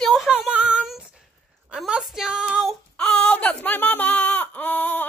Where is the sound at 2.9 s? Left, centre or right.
Left.